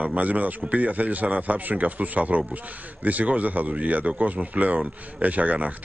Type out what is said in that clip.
Μαζί με τα σκουπίδια θέλησαν να θάψουν και αυτούς τους ανθρώπους. Δυστυχώς δεν θα τους βγει, γιατί ο κόσμος πλέον έχει αγανακτήσει.